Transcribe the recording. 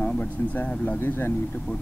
But since I have luggage, I need to put